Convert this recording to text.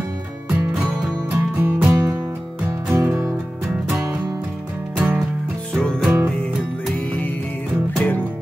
So let me lay the pedal.